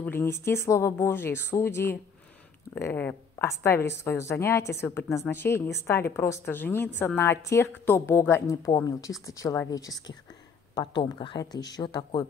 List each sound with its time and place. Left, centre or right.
0.0 s a woman's voice: centre